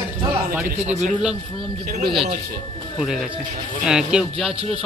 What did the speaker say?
বাড়ি থেকে বেরোলাম, শুনলাম যে পুড়ে গেছে। পুড়ে গেছে। কেউ যা ছিল।